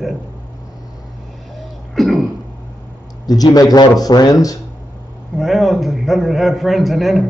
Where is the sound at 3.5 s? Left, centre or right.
Left.